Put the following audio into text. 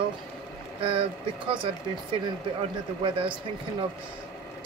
Because I'd been feeling a bit under the weather, I was thinking of